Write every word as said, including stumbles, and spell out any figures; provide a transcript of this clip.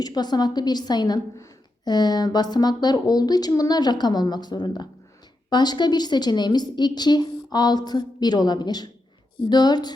Üç basamaklı bir sayının e, basamakları olduğu için bunlar rakam olmak zorunda. Başka bir seçeneğimiz iki, altı, bir olabilir. dört,